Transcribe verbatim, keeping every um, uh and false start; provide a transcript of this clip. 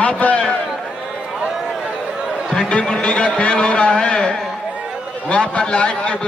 यहाँ पर झंडी मुंडी का खेल हो रहा है, वहाँ पर लाइट के।